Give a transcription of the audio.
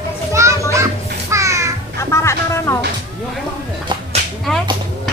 Tak parakno rono. Eh?